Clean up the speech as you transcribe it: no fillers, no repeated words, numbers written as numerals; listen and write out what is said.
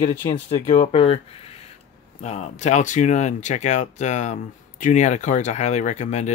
Get a chance to go up there to Altoona and check out Juniata Cards. I highly recommend it.